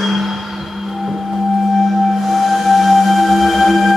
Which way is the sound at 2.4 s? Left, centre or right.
Centre.